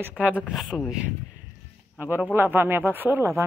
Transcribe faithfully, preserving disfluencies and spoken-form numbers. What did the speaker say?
Escada que suja. Agora eu vou lavar minha vassoura, lavar.